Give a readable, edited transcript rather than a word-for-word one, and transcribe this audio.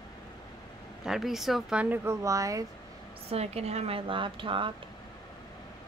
That'd be so fun to go live so I can have my laptop.